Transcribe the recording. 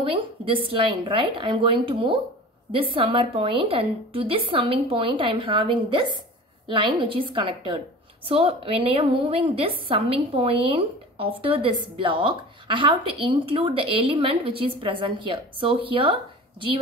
Moving this line, right? I am going to move this summer point, and to this summing point I am having this line which is connected. So when I am moving this summing point after this block, I have to include the element which is present here. So here G1